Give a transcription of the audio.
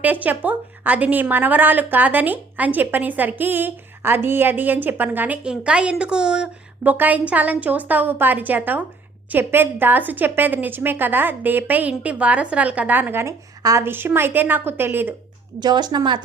చెప్పు, అది నీ మనవరాలు కాదని అని చెప్పనేసరికి అది అది అని చెప్పాను. కానీ ఇంకా ఎందుకు బుకాయించాలని చూస్తావు పారిజాతం, చెప్పేది దాసు చెప్పేది నిజమే కదా, దీపే ఇంటి వారసురాలు కదా అనగానే ఆ విషయం అయితే నాకు తెలియదు. జ్యోత్స్న మాత్రం.